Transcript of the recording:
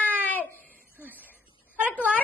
Kalau keluar.